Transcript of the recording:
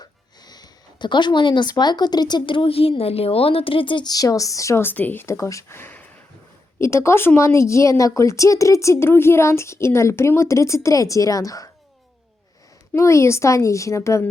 Також у мене на Спайку 32, на Леону 36 також. І також у мене є на Кольті 32 ранг і на Ель Прімо 33 ранг. Ну і останній, напевно.